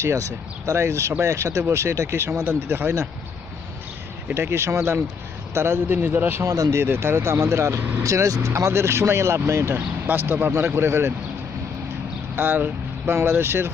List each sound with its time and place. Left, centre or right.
0.7 s speech: right
4.3 s speech: right
6.4 s speech: right
12.4 s speech: right